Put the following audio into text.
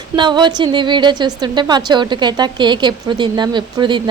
నవ్వు వచ్చింది వీడియో చూస్తుంటే. మా చోటుకైతే ఆ కేక్ ఎప్పుడు తిందాం ఎప్పుడు తిందాం.